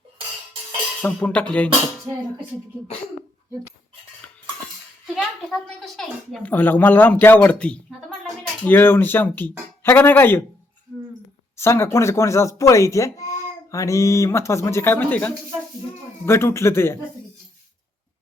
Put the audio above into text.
संपून टाकली आईने. चेहरा कशात घेऊ? तुम्ही आमटी खात नाही, कशी काय घेतली आमटी? अहो, मला आमटी आवडती. आता म्हणलं मी नाही. येळवणीची आमटी है का नाही काय? सांगा कोणाच्या कोणाच्या आज पोळ्या येते. आणि महत्वाचं म्हणजे काय माहितीये का, घट उठलं ते. दसरीची.